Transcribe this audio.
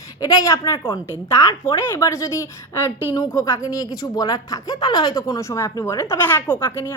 এটাই আপনার কন্টেন্ট। তারপরে এবার যদি টিনু খোকাকে নিয়ে কিছু বলার থাকে তাহলে হয়তো কোনো সময় আপনি বলেন। তবে হ্যাঁ, খোকাকে নিয়ে।